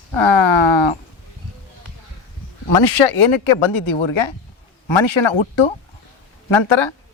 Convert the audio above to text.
ಮನುಷ್ಯ ಏನಕ್ಕೆ ಬಂದಿದ್ದು ಈ ಊರಿಗೆ, ಮನುಷ್ಯನ ಹುಟ್ಟು, ನಂತರ.